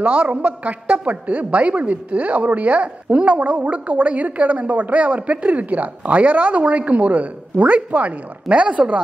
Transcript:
ரொம்ப கஷ்டப்பட்டு Bible with அவருடைய உண்ண உணவு, உடுக்க உடை, இருக்க இடம் என்பவற்றை அவர் பெற்றிருக்கிறார். அயராது உழைக்கும் ஒரு உழைப்பாளி அவர். மேல சொல்றான்.